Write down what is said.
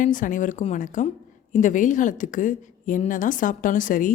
Friends, அனைவருக்கும் வணக்கம். இந்த வெயில் காலத்துக்கு என்ன தான் சாப்பிட்டாலும் சரி,